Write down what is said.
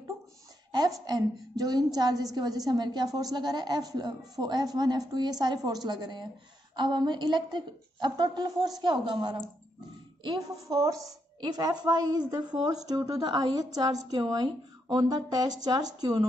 To Fn, जो इन charges की वजह से हमारे क्या फोर्स लगा रहा है, F1 F2, ये सारे फोर्स लग रहे हैं। अब हमें इलेक्ट्रिक, अब टोटल फोर्स क्या होगा हमारा, if Fy is the force due to the ith charge Qi on the test charge Q naught.